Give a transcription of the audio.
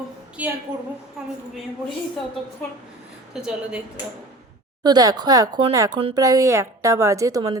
কি আর করবো, আমি ঘুমিয়ে পড়ি ততক্ষণ। তো চলো দেখতে থাকো। তো দেখো এখন এখন প্রায় ওই 1টা বাজে। তোমাদের।